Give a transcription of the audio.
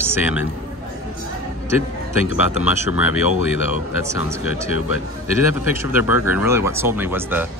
Salmon. Did think about the mushroom ravioli though. That sounds good too, but they did have a picture of their burger, and really what sold me was the